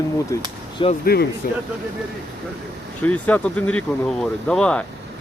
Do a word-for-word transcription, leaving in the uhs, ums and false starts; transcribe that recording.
Мутить. Зараз дивимося. шістдесят один рік, скажи. шістдесят один рік, він говорить. Давай.